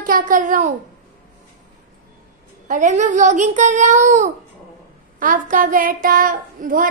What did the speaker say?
क्या कर रहा हूँ? अरे मैं व्लॉगिंग कर रहा हूँ। आपका बेटा बहुत।